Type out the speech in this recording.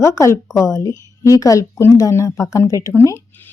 కలుపుకోవాలి. ఈ కలుపుకుని దాన్ని పక్కన పెట్టుకుని.